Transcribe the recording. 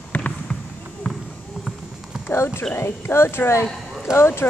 Go Trey, go Trey, go Trey.